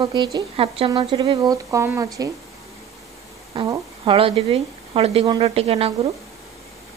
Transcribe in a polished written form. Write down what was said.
ପକେଇଛି, ହାଫ୍ ଚାମଚରେ ବି ବହୁତ କମ୍ ଅଛି। ଆଉ ହଳଦୀ ବି, ହଳଦୀ ଗୁଣ୍ଡ ଟିକେ ନାଗୁରୁ।